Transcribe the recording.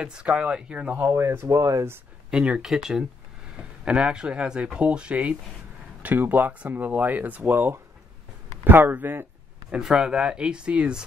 Skylight here in the hallway as well as in your kitchen, and it actually has a pull shade to block some of the light as well. Power vent in front of that. AC is